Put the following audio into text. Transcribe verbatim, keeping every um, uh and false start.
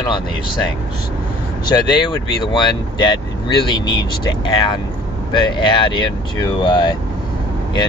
On these things. So they would be the one that really needs to add, add into uh, in.